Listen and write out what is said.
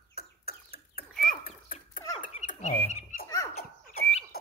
አዎ።